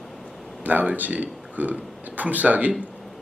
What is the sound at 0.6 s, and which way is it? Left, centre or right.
A man's voice, right.